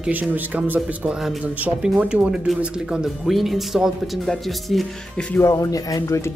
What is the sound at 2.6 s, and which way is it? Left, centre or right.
Speech, centre.